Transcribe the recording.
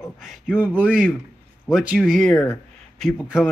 You wouldn't believe what you hear. People coming.